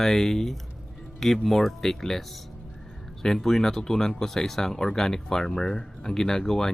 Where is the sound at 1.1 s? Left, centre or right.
Centre.